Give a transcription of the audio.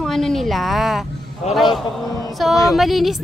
Ano nila. Para pag So, malinis.